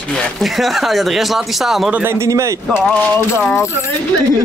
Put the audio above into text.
Ja, de rest laat hij staan hoor, dat neemt hij niet mee. Oh, dat.